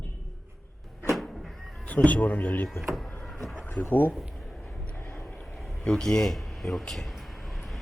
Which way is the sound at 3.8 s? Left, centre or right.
Left.